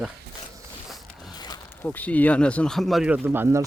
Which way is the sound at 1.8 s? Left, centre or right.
Centre.